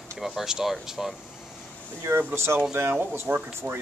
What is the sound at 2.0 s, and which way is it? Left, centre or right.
Speech, right.